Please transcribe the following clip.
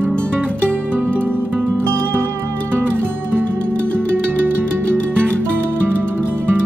(no speech)